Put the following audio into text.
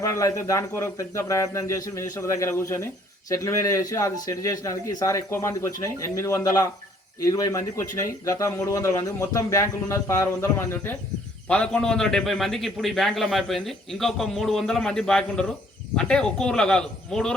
అయితే దాని కొరకు పెద్ద ప్రయత్నం చేసి మినిస్టర్ దగ్గర కూర్చొని సెటిల్మెంట్ చేసి అది సెట్ చేసినందుకు ఈసారి ఎక్కువ మందికి వచ్చినాయి. 820 మందికి వచ్చినాయి. గత 300 మంది, మొత్తం బ్యాంకులు ఉన్నది 1600 మంది ఉంటే 1170 మందికి ఇప్పుడు ఈ బ్యాంకులో అయిపోయింది. ఇంకొక 300 మంది బాకీ ఉండరు. అంటే ఒక్క ఊర్లో కాదు, మూడు.